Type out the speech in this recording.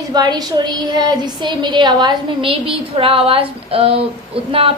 बारिश हो रही है जिससे मेरे आवाज़ में भी थोड़ा आवाज़ उतना।